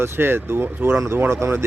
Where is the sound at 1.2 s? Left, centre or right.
Right.